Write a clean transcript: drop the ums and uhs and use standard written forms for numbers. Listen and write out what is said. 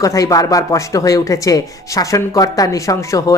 কথাই বারবার স্পষ্ট হয়ে উঠেছে, শাসনকর্তা নৃশংস।